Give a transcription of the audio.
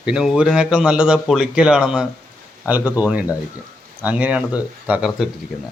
പിന്നെ ഊരിനേക്കാൾ നല്ലത് പൊളിക്കലാണെന്ന് അയാൾക്ക് തോന്നിയിട്ടുണ്ടായിരിക്കും. അങ്ങനെയാണത് തകർത്തിട്ടിരിക്കുന്നത്.